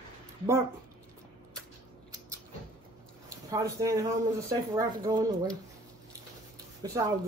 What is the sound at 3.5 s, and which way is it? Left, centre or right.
Speech, centre.